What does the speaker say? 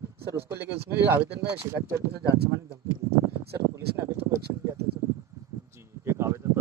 Sir उसको लेकर उसमें भी आवेदन में शिकायत करके सर जान से मारने की धमकी दी थी। सर पुलिस ने अभी तक एक्शन लिया था सर? जी, एक आवेदन।